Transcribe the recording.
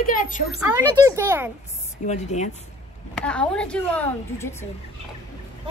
Good at chokes. I want to do dance. You want to do dance? I want to do jujitsu.